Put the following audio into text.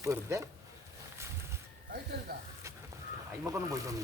വെറുതെ അയിമക്കൊന്നും പോയിട്ടൊന്നും.